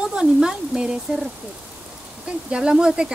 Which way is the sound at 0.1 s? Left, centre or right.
Centre.